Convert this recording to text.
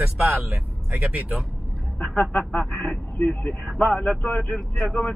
Spalle, hai capito? Sì. Ma la tua agenzia come